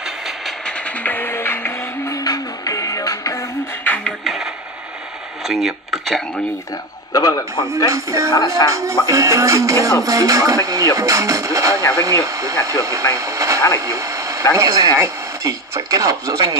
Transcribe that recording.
Doanh nghiệp thực trạng nó như thế nào? Dạ vâng, khoảng cách thì khá là xa, mà cái việc kết hợp giữa doanh nghiệp, giữa nhà doanh nghiệp với nhà trường hiện nay còn khá là yếu. Đáng nhẽ ra ấy thì phải kết hợp giữa doanh nghiệp.